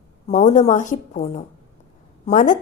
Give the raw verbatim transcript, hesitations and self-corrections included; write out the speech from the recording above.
மௌனமாகிப் போனோம். மன.